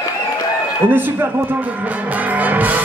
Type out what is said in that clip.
On est super content d'être là.